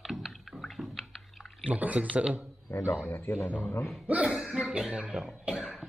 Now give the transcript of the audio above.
Đỏ rực rỡ. Này đỏ nhà thiên là đỏ lắm. Thiên là đỏ.